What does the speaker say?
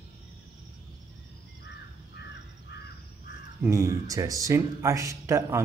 नीचे सिन अष्ट।